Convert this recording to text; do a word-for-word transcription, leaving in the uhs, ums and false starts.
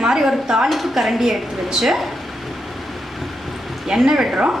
மாதிரி ஒரு தாளிப்பு கரண்டியை எடுத்து வச்சு எண்ணெய் விடுறோம்.